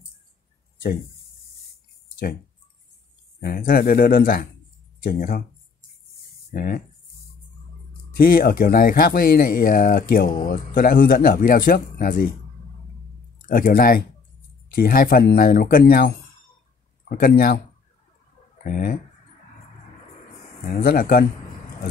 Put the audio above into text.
Chỉnh, chỉnh. Đấy, rất là đơn giản, chỉnh vậy thôi. Đấy. Thì ở kiểu này khác với lại kiểu tôi đã hướng dẫn ở video trước là gì? Ở kiểu này thì hai phần này nó cân nhau, nó cân nhau. Đấy. Đấy, nó rất là cân.